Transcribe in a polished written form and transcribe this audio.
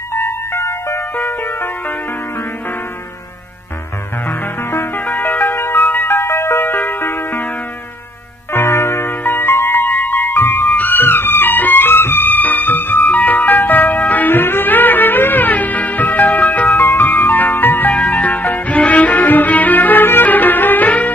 (no speech)